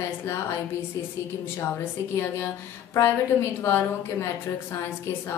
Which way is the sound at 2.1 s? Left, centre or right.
Left.